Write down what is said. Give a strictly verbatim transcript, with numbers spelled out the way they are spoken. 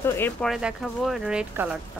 তো এরপরে দেখাবো রেড কালারটা।